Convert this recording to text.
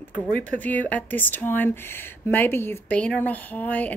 group of you at this time. Maybe you've been on a high and